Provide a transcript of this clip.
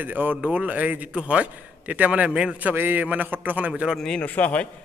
দৌল এই যিটো হয়, তেতিয়া মানে মেইন উৎসৱ এই মানে সত্ৰখনৰ ভিতৰত নি নচোৱা হয়।